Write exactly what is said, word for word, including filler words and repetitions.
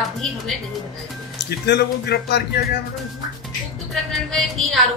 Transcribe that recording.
भी हमें नहीं बताया गया। कितने लोगों को गिरफ्तार किया गया मैडम इसमें? उक्त प्रकरण में तीन आरोपी।